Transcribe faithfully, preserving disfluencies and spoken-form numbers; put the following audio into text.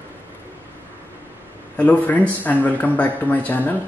Hello friends, and welcome back to my channel.